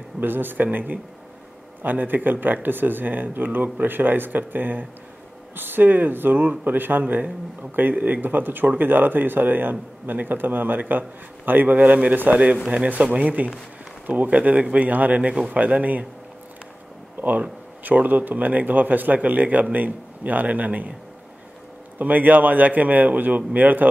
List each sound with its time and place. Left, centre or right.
0.2 s speech: right
17.2 s speech: right
21.9 s speech: right